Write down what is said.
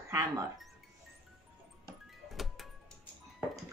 Hammer.